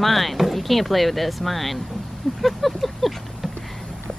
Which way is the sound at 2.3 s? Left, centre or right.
Centre.